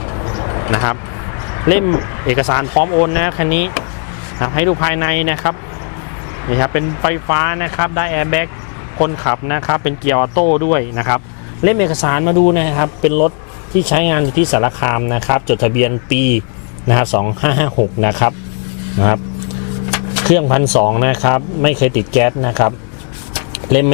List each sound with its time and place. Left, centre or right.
0.0 s vehicle: left
1.5 s speech: left
23.3 s a sound: left